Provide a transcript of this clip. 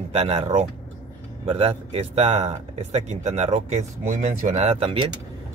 Quintana Roo, ¿verdad? Esta Quintana Roo que es muy mencionada también.